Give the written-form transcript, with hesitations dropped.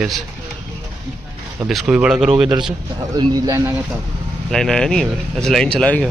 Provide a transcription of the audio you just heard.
अब इसको भी बड़ा करोगे इधर से? लाइन आ गया तब। लाइन आया नहीं है, ऐसे लाइन चलाएगा।